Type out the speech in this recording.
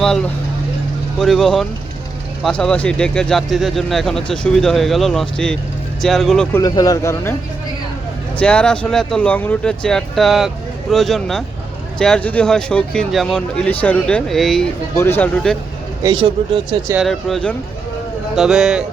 মাল পরিবহন পাশাপাশি ডেকের যাত্রীদের জন্য এখন হচ্ছে সুবিধা হয়ে গেল লঞ্চটি চেয়ারগুলো খুলে ফেলার কারণে। চেয়ার আসলে এত লং রুটে চেয়ারটা প্রয়োজন না। চেয়ার যদি হয় শৌখিন, যেমন ইলিশা রুটে, এই বরিশাল রুটে, এইসব রুটে হচ্ছে চেয়ারের প্রয়োজন। তবে।